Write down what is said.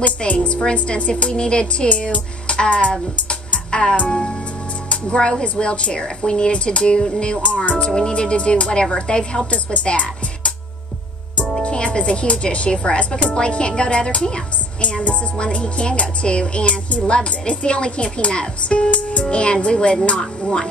With things. For instance, if we needed to grow his wheelchair, if we needed to do new arms, or we needed to do whatever, they've helped us with that. The camp is a huge issue for us because Blake can't go to other camps, and this is one that he can go to, and he loves it. It's the only camp he knows, and we would not want